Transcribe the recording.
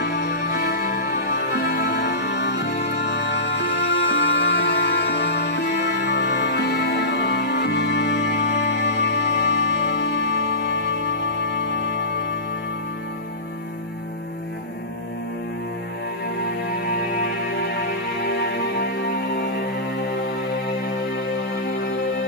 (no speech)